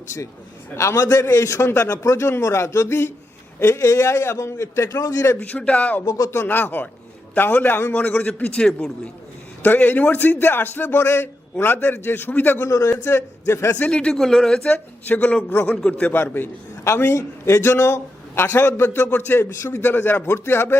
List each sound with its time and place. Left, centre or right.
0.8 s a man's voice: left
5.4 s speech: left
6.1 s speech: left
6.3 s a man's voice: left
9.6 s a man's voice: left
11.5 s a man's voice: left
12.5 s a man's voice: left
13.7 s speech: left
14.7 s speech: left
16.1 s a man's voice: left
17.2 s a man's voice: left